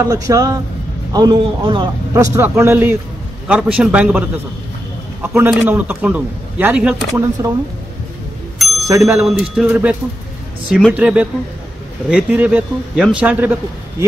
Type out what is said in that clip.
ಲಕ್ಷ ಅವನ ಟ್ರಸ್ಟ್ ಅಕೌಂಟಲ್ಲಿ corporation bank ಬರುತ್ತೆ ಸರ್. ಅಕೌಂಟಲ್ಲಿ ಅವನು ತಕೊಂಡವನು ಯಾರಿಗೆ ಹೇಳಿ ತಕೊಂಡನ್ ಸರ್ ಅವನು? ಸೈಡ್ ಮೇಲೆ ಒಂದು ಇಷ್ಟಿಲ್ ಬೇಕು, ಸಿಮೆಂಟ್ರೇ ಬೇಕು, ರೇತಿರೇ ಬೇಕು, ಎಮ್ ಶಾಂಟ್ರೇ ಬೇಕು.